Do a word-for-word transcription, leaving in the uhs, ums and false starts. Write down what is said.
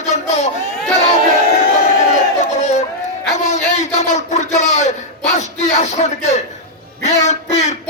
জন্য জেলা বিএনপির কমিটি নিযুক্ত করুন এবং এই জামালপুর জেলায় পাঁচটি আসনকে বিএনপির।